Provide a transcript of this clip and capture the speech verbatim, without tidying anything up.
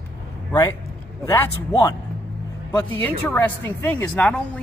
Right? That's one. But the interesting thing is not only